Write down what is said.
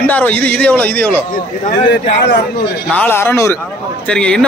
2000. இது எவ்வளோ? இது எவ்வளோ? 4600. சரிங்க. என்ன?